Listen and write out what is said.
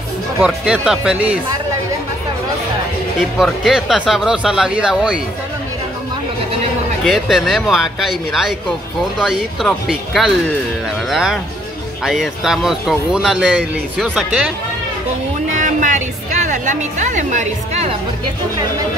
¿Por qué estás feliz? La vida es más sabrosa. ¿Y por qué está sabrosa la vida hoy? Solo mira nomás lo que tenemos aquí. ¿Qué tenemos acá? Y mira, y con fondo ahí tropical, la verdad. Ahí estamos con una deliciosa, ¿qué? Con una mariscada, la mitad de mariscada, porque esto realmente